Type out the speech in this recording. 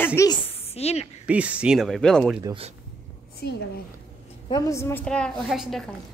Piscina. Piscina, velho, pelo amor de Deus. Sim, galera. Vamos mostrar o resto da casa.